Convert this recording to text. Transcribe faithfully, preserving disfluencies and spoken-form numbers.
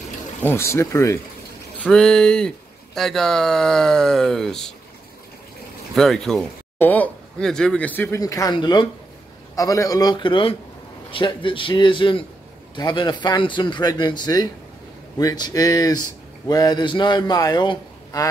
Oh, slippery. Three Eggos. Very cool. What we're gonna do, we're gonna see if we can candle them, have a little look at them, check that she isn't having a phantom pregnancy, which is where there's no male.